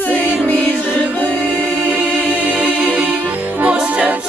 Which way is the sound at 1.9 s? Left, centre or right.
Right.